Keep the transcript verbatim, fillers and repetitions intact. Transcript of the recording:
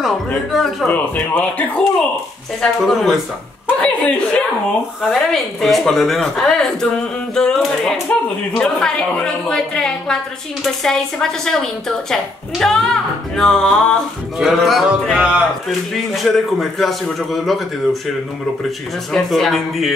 No, mi Però sei guarda che culo! Sei stato con Solo questa. Ma che sei scemo? Ma veramente? Con le spalle allenate. A me è venuto un, un dolore. Devo fare uno, due, tre, quattro, cinque, sei. Se faccio sei ho vinto. Cioè, no! No! No, per vincere, come il classico gioco dell'oca, ti deve uscire il numero preciso, se no torni indietro.